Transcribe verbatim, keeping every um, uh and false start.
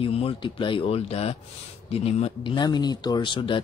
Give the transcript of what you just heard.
You multiply all the denominator so that.